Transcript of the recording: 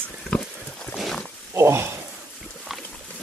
Oh.